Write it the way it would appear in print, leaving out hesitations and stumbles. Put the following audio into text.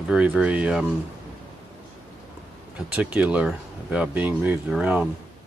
Very, very particular about being moved around.